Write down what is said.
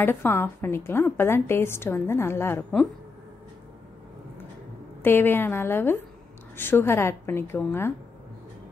அடுப்பை ஆஃப் பண்ணிக்கலாம். அப்போ தான் டேஸ்ட்டு வந்து நல்லாயிருக்கும். தேவையான அளவு சுகர் ஆட் பண்ணிக்கோங்க.